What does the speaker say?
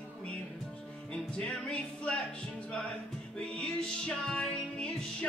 Mirrors and dim reflections, but you shine, you shine.